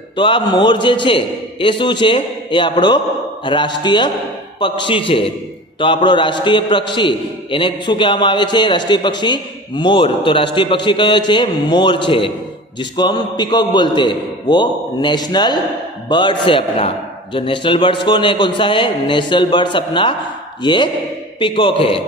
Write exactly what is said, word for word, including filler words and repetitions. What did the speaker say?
તો આ મોર જે છે એ શું છે? એ આપણો રાષ્ટ્રીય પક્ષી છે. તો આપણો રાષ્ટ્રીય પક્ષી એને શું કહેવામાં આવે છે? રાષ્ટ્રીય પક્ષી મોર. તો રાષ્ટ્રીય પક્ષી કયો છે? મોર છે, जिसको हम पीकॉक बोलते हैं, वो नेशनल बर्ड्स है अपना। जो नेशनल बर्ड्स कौन है, कौन सा है? नेशनल बर्ड्स अपना ये पीकॉक है।